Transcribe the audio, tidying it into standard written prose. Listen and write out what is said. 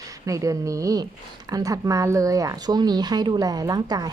ในเดือนนี้ อันถัดมาเลยอ่ะช่วงนี้ให้ดูแลร่างกาย